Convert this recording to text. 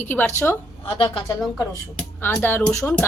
কি কি বাটছো? আদা, কাঁচা লঙ্কা, রসুন। আদা, রসুন।